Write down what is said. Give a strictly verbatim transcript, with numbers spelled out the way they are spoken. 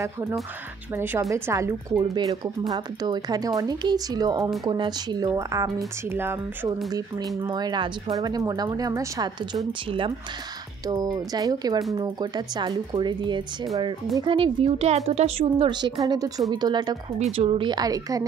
এখনও মানে সবে চালু করবে এরকম ভাব। তো এখানে অনেকেই ছিল, অঙ্কনা ছিল, আমি ছিলাম, সন্দীপ, মৃন্ময়, রাজভর, মানে মোটামুটি আমরা সাতজন ছিলাম। তো যাই হোক, এবার নৌকোটা চালু করে দিয়েছে। এবার যেখানে ভিউটা এতটা সুন্দর সেখানে তো ছবি তোলাটা খুবই জরুরি। আর এখানে।